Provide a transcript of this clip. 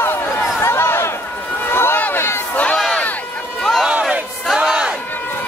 Вставай!